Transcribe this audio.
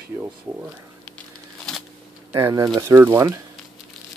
PO4. And then the third one.